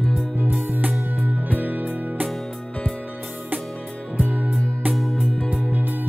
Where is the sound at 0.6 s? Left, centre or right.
Right.